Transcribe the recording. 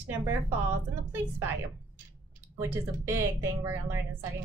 Number falls in the place value, which is a big thing we're going to learn in starting.